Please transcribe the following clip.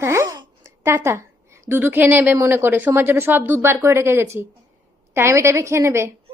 হ্যাঁ টাটা। দুধ খেয়ে নেবে মনে করে, সোমার জন্য সব দুধ বার করে রেখে গেছি, টাইমে টাইমে খেয়ে নেবে।